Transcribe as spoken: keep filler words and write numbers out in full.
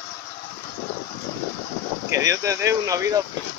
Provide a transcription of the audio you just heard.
Que Dios te dé una vida feliz.